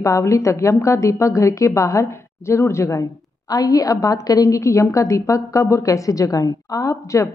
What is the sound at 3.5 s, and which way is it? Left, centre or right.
A woman's voice, left.